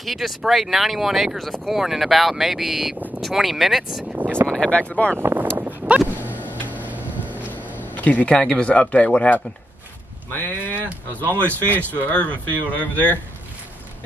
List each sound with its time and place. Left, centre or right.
0.0 s speech: centre
4.0 s vehicle: right
4.5 s speech: left
5.1 s speech: right
6.2 s music: right
7.8 s a sound: left
8.4 s speech: left
10.3 s speech: left